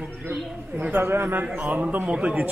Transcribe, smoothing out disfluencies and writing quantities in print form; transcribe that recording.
Ümit abi hemen anında moda.